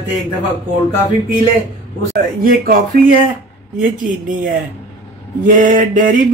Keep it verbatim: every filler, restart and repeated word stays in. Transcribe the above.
एक दफ़ा cold coffee P ले। उस ये कॉफ़ी है, ये चीनी है, ये डेयरी।